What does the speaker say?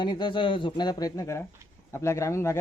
जमिनीतच झोपण्याचा प्रयत्न करा. आपल्या ग्रामीण भागात.